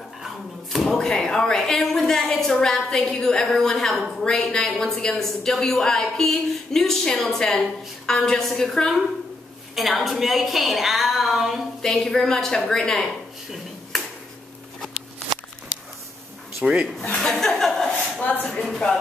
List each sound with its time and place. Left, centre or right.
0.7 s a woman's voice: centre
11.8 s a woman's voice: centre
16.6 s a woman's voice: centre
17.1 s a woman's voice: centre
18.2 s speech: left
18.5 s a woman's voice: centre